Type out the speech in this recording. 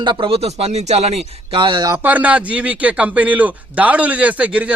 ప్రభుత్వం స్పందించాలని, అపర్ణ జీవీకే కంపెనీలు దాడులు చేస్తే గిరిజన.